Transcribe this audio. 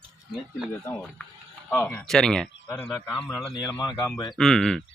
மேய்ச்சலுக்கு தான் ஓடும். சரிங்க. பாருங்க, காம்பு நல்லா நீளமான காம்பு. ம் ம்.